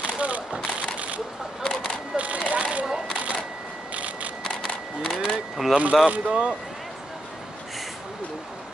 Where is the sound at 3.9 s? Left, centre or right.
Right.